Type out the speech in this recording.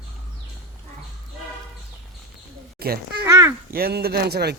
എന്ത് ഡാൻസ് കളി?